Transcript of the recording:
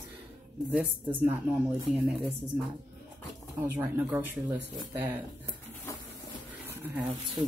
This does not normally be in there. This is my, I was writing a grocery list with that. I have two.